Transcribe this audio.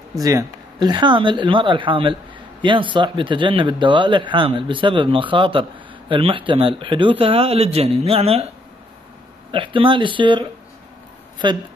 زين، الحامل، المرأة الحامل، ينصح بتجنب الدواء للحامل بسبب المخاطر المحتمل حدوثها للجنين، يعني احتمال يصير فد.